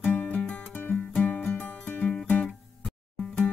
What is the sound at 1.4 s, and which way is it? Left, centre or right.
Music, left.